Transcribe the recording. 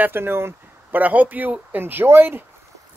Afternoon. But I hope you enjoyed.